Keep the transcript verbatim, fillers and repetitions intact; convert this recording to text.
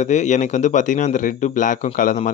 எனக்கு வந்து பார்த்திங்கன்னா அந்த ரெட்டும் பிளாக்கும் கலந்த மாதிரி.